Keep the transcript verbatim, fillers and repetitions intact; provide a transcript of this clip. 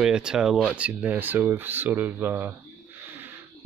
Tail lights in there, so we've sort of uh,